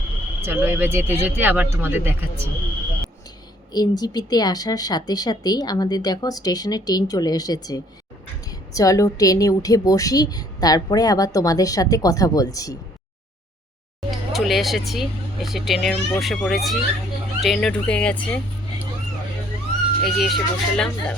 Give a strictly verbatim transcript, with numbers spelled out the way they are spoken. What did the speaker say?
চলো এবার যেতে যেতে আবার তোমাদের দেখাচ্ছি। এনজিপিতে আসার সাথে সাথেই আমাদের দেখো স্টেশনে ট্রেন চলে এসেছে। চলো ট্রেনে উঠে বসি, তারপরে আবার তোমাদের সাথে কথা বলছি। চলে এসেছি, এসে ট্রেনে বসে পড়েছি, ট্রেনও ঢুকে গেছে। এই যে এসে বসলাম।